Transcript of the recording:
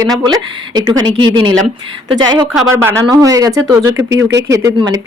না বলে একটুখানি ঘি দিয়ে নিলাম। তো যাই হোক, খাবার বানানো হয়ে গেছে। তোজোকে পিহুকে খেতে মানে।